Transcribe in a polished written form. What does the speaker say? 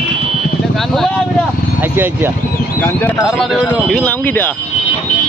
আচ্ছা, আচ্ছা। এগুর নাম কিতা?